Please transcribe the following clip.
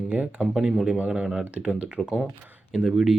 இங்கே கம்பெனி மூலியமாக நாங்கள் நடத்திட்டு வந்துட்ருக்கோம். இந்த வீடு.